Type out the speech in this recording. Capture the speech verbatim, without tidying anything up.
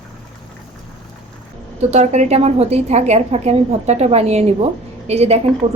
তো তরকারিটা আমার হতেই থাক, এর ফাঁকে আমি ভর্তাটা বানিয়ে নিব। এই যে দেখেন পটল।